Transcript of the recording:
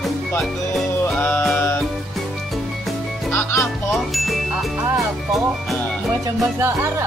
Empat tu Aa to. Aa to. Macam bahasa Arab.